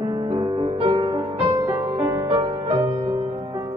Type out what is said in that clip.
(no speech)